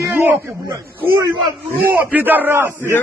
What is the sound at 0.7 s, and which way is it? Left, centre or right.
Speech, right.